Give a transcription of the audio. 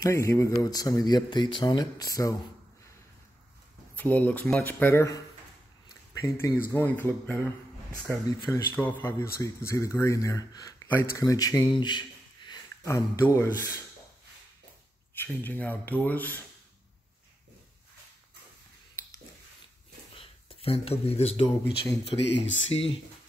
Hey, here we go with some of the updates on it. So, floor looks much better. Painting is going to look better. It's got to be finished off, obviously. You can see the gray in there. Light's going to change. Doors. Changing out doors. The vent will be, this door will be changed for the AC.